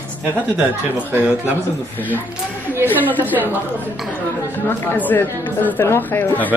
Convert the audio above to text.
איך את יודעת שהן אחיות? למה זה נופל לי? יש לנו את השם. אז אתן לא אחיות. אבל